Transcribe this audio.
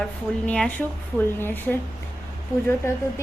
ফুল নিয়ে আসুক, ফুল নিয়ে এসে পুজোটা তো।